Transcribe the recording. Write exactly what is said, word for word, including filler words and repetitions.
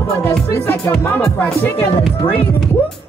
The streets like your mama fried chicken looks greasy.